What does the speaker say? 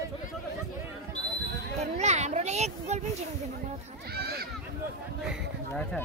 हेर्नु ल, हाम्रोले एक गोल पनि छिराउँदैन, मलाई थाहा छ।